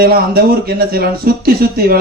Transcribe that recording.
அந்த ஊருக்கு என்ன செய்யலாம் சுத்தி சுத்தி.